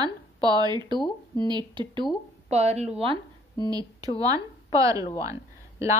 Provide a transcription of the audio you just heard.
Purl 2, knit 2, purl 1, knit 1, purl 1.